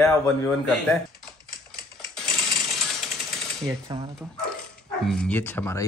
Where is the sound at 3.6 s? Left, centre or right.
Centre.